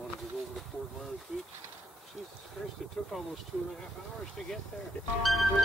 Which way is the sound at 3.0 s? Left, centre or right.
Centre.